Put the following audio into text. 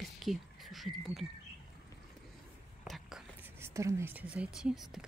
Лепестки сушить буду. Так, с этой стороны, если зайти, с этой